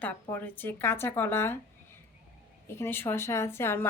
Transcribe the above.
তারপর হচ্ছে কাঁচা কলা, এখানে শসা আছে আর।